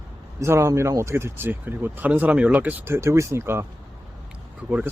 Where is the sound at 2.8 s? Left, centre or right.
Right.